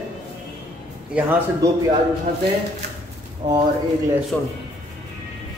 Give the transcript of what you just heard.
यहाँ से 2 प्याज उठाते हैं और एक लहसुन।